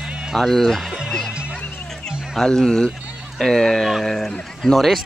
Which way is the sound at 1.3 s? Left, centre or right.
Right.